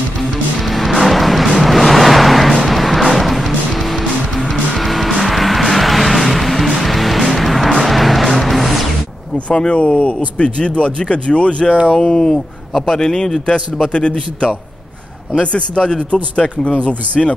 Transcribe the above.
Conforme os pedidos, a dica de hoje é um aparelhinho de teste de bateria digital. A necessidade de todos os técnicos nas oficinas,